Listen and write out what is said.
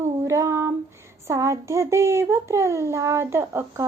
राम साध्य देव प्रल्हाद.